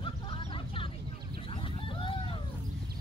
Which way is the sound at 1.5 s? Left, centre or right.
Left.